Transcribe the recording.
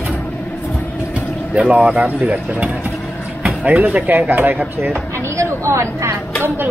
เดี๋ยวรอน้ำเดือดใช่ไหมฮะ อันนี้เราจะแกงกับอะไรครับเชฟ อันนี้กระดูกอ่อนค่ะต้มกระดูก